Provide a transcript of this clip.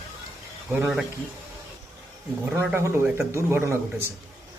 ঘটনাটা কি? ঘটনাটা হলো একটা দুর্ঘটনা ঘটেছে।